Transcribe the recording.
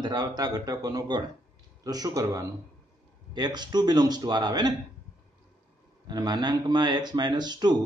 ધરાવતા ઘટકોનો ગણ. તો શું કરવાનું? X two belongs to R આવે ને, અને માનાંકમાં x minus two.